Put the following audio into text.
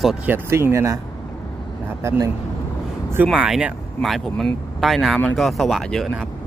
สดเขียดซิ่งเนี่ยนะครับแป๊บหนึ่ง คือหมายเนี่ยหมายผมมันใต้น้ำมันก็สวะเยอะนะครับ